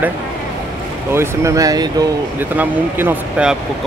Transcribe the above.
तो इसमें मैं ये जो जितना मुमकिन हो सकता है आपको।